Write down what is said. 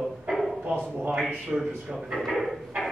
possible high surges coming in.